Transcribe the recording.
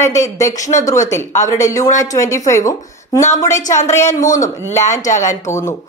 ദക്ഷിണ ധ്രുവത്തിൽ അവരുടെ ലൂണ 25ഉം നമ്മുടെ ചന്ദ്രയാൻ 3ഉം ലാൻഡ് ആകാൻ പോകുന്നു.